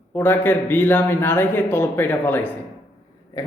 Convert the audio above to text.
প্রোডাক্টের বিল আমি না রেখে তলব কাইটা ফেলাইছি।